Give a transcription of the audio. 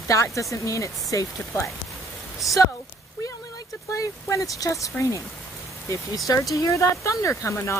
That doesn't mean it's safe to play. So we only like to play when it's just raining. If you start to hear that thunder coming